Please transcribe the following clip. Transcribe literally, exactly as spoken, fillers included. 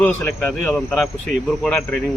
Select ಆದ್ವಿ. ಅದೊಂಥರ ಖುಷಿ. ಇಬ್ಬರು ಕೂಡ ಟ್ರೈನಿಂಗ್.